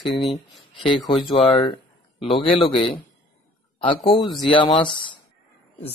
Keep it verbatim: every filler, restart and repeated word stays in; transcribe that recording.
খিনি শেষ হৈ যোৱাৰ লগে লগে আকৌ জীয়া মাছ।